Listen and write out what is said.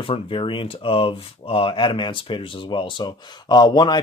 Different variant of Adamancipators as well. So one